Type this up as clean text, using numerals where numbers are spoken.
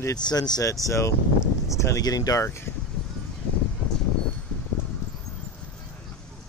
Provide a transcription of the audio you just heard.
It's sunset, so it's kind of getting dark.